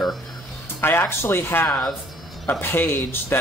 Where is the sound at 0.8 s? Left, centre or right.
Left.